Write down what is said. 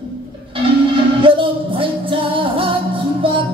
여러 발자.